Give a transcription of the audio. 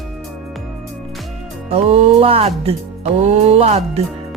Лад, лад.